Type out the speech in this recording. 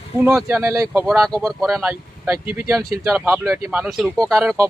কোনো চ্যানেলে খবরাখবর করে নাই, তাই TV10 Silchar ভাবলো এটি মানুষের উপকারের খবর।